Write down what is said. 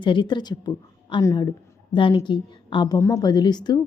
చరిత్ర చెప్పు అన్నాడు. దానికి ఆ బొమ్మ బదులిస్తూ.